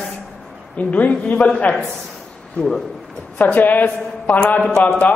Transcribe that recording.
In doing evil acts, plural, such as panatipata,